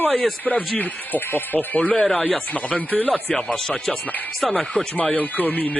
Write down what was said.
Jest prawdziwy. Ho, ho, ho, cholera jasna, wentylacja wasza ciasna. W Stanach choć mają kominy.